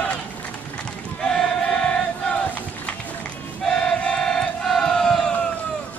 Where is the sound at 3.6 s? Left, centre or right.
Centre.